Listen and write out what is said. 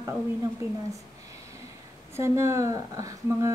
Makauwi ng Pinas. Sana mga